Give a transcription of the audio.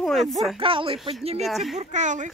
Буркалы, поднимите буркалы.